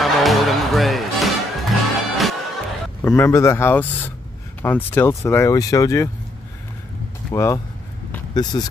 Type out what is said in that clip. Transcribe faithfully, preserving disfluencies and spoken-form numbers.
I'm old and gray. Remember the house on stilts that I always showed you? Well, this is